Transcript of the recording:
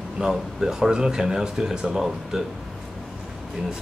Now the horizontal canal still has a lot of dirt inside.